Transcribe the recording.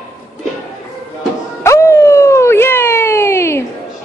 Oh, yay!